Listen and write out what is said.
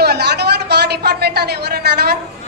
అనవను మా డిపార్ట్మెంట్ అని ఎవరన్నా అనవను.